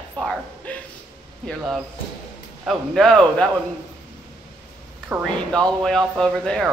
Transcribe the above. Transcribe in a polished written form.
Far. Here, love. Oh no, that one careened all the way off over there.